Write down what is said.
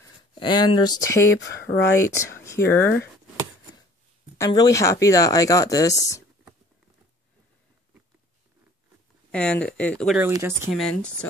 And there's tape right here. I'm really happy that I got this. And it literally just came in, so.